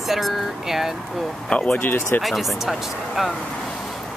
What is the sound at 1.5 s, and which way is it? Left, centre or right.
Speech, centre.